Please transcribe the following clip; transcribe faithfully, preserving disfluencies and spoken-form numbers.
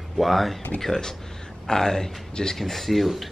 Why? Because I just concealed.